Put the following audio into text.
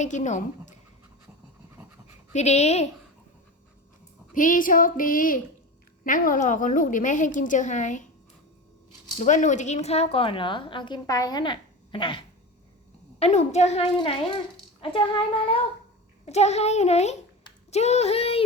กินหนม พี่ดี พี่โชคดี นั่งรอๆก่อนลูกดิแม่ให้กินเจอไฮหรือว่าหนูจะกินข้าวก่อนเหรอ เอากินไปงั้นน่ะน่ะอ่ะหนุ่มเจอไฮอยู่ไหนอะเอาเจอไฮมาเร็วเจอไฮอยู่ไหน เจอไฮ